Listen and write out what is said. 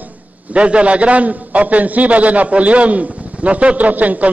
Desde la gran ofensiva de Napoleón, nosotros encontramos.